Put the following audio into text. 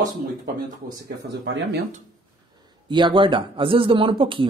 Próximo equipamento que você quer fazer o pareamento e aguardar. Às vezes demora um pouquinho.